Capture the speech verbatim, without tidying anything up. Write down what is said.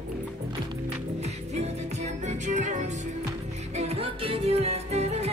Feel the temperature rising and look in your eyes.